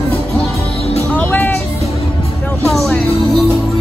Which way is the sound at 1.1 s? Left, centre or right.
Centre.